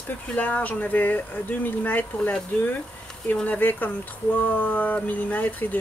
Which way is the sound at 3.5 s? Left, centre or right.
Left.